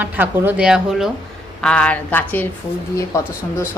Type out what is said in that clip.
ঠাকুরও দেয়া হলো। আর গাছের ফুল দিয়ে কত সুন্দর।